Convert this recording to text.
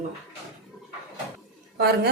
பாருங்க.